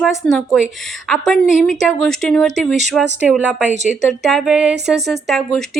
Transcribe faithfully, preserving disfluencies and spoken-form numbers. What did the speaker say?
नकोय. आपण नेहमी त्या गोष्टींवरती विश्वास ठेवला पाहिजे. तर त्यावेळेसच त्या गोष्टी.